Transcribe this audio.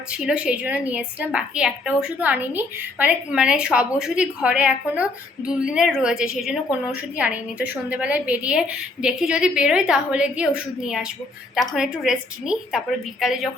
ছিল সেই জন্য নিয়ে এসেছিলাম, বাকি একটা ওষুধও আনিনি। মানে মানে সব ওষুধই ঘরে এখনও দুদিনের রয়েছে, সেই জন্য কোনো ওষুধই আনিনি। তো সন্ধেবেলায় বেরিয়ে দেখি যদি বেরোই তাহলে গিয়ে ওষুধ নিয়ে আসবো। তখন একটু রেস্ট নিই, তারপরে বিকালে যখন।